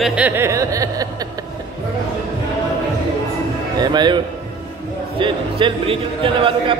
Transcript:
É, mas eu... Se ele brinca, ele tinha levado o cabo.